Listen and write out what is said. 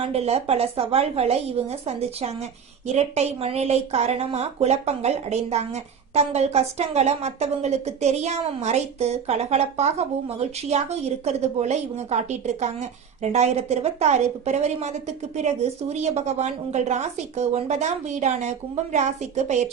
ஆண்டுல பல சவால்களை இவங்க சந்திச்சாங்க. இரட்டை மனநிலை காரணமா குழப்பங்கள் அடைந்தாங்க. தங்கள் கஷ்டங்களை மற்றவங்களுக்கு தெரியாம மறைத்து கலகலப்பாகவும் மகிழ்ச்சியாக இருக்கிறது போல இவங்க காட்டிட்டு இருக்காங்க. 2026 பிப்ரவரி மாதத்துக்கு பிறகு சூரிய பகவான் உங்கள் ராசிக்கு 9ஆம் வீடான கும்பம் ராசிக்கு பெயர்ச்சி.